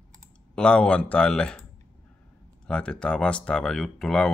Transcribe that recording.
Lauantaille laitetaan vastaava juttu.